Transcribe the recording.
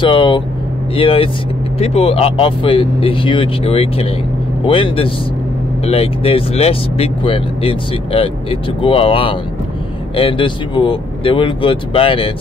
So, you know, it's people are offered a huge awakening. When there's less Bitcoin to go around, and those people, they will go to Binance.